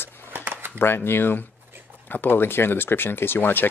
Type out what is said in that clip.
Brand new. I'll put a link here in the description in case you want to check